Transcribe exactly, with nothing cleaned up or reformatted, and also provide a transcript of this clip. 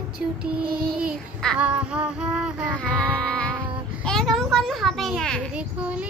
ছুটি, আহা হা হা হা। এরকম কোনো হবে না। মেঘের কোলে।